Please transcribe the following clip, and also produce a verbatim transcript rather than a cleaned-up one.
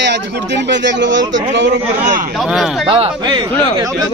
आज गुड्डिन पे देख लो बोलते। बाबा सुनो।